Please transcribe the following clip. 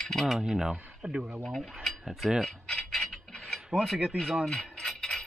Well, you know. I do what I want. That's it. But once I get these on